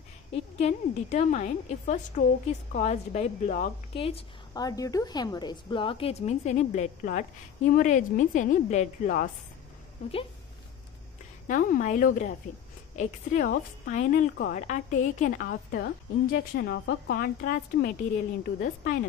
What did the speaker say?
It can determine if a stroke is caused by blockage or due to hemorrhage. Blockage means any blood clot, hemorrhage means any blood loss. Okay. Now myelography. X-ray of spinal cord are taken after injection of a contrast material into the spinal.